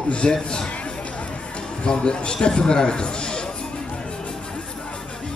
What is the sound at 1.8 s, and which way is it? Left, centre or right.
A man's voice, left.